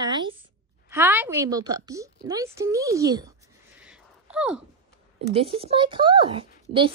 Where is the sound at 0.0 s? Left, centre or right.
Centre.